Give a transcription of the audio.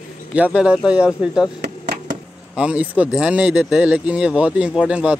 यहाँ पे रहता है एयर फिल्टर, हम इसको ध्यान नहीं देते लेकिन ये बहुत ही इम्पोर्टेंट बात।